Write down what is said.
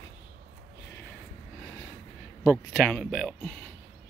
Broke the timing belt.